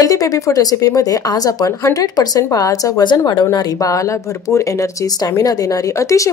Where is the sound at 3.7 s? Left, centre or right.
Left.